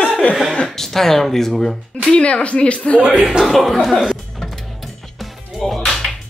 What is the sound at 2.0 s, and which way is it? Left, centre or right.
Speech, left.